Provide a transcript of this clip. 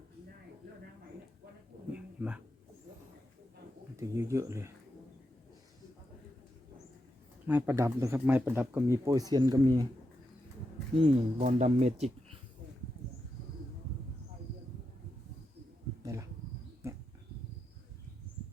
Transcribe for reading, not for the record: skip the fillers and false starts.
เนี่ยเห็นไหม มันจะเยอะๆเลย ไม้ประดับนะครับ ไม้ประดับก็มีโปยเซียนก็มี นี่บอลดำเมจิก นี่ล่ะ เนี่ย